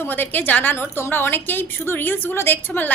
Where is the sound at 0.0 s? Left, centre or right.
Left.